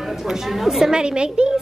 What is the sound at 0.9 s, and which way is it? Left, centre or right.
Speech, right.